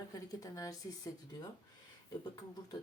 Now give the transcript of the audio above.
Hareket enerjisi hissediliyor. Bakın burada.